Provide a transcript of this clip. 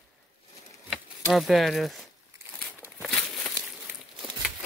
Oh, there it is.